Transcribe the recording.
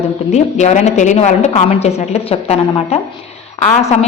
ఉంటుంది. ఎవరైనా తెలియని వాళ్ళంటే కామెంట్ చేసినట్లయితే చెప్తానన్నమాట. ఆ సమయం.